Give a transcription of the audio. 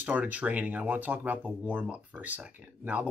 Started training, I want to talk about the warm-up for a second. Now, the